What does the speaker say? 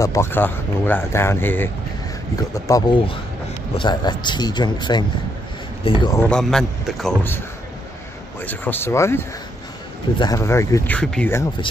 Boca and all that down here. You've got the bubble, what's that, that tea drink thing. Then you've got Romanticos. What is across the road? They have a very good tribute Elvis.